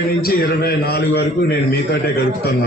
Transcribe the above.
నుంచి 24 వరకు నేను మీతోటే గడుపుతున్నాను.